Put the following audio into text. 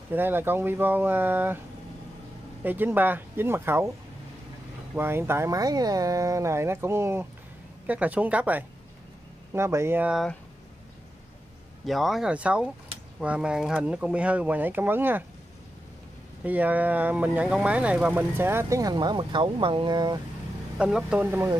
Thì đây là con Vivo Y93 dính mật khẩu. Và hiện tại máy này nó cũng rất là xuống cấp rồi. Nó bị vỏ rất là xấu và màn hình nó cũng bị hư và nhảy cảm ứng ha. Thì giờ mình nhận con máy này và mình sẽ tiến hành mở mật khẩu bằng Unlock Tool cho mọi người.